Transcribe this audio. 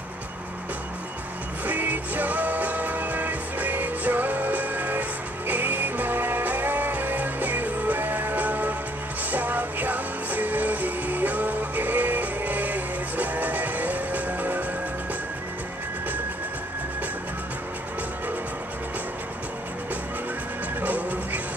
Rejoice, rejoice, Emmanuel shall come to thee, O Israel.